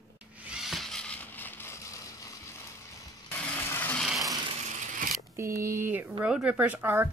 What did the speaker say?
The Roadrippers are